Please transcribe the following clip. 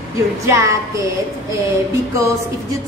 Your jacket, because if you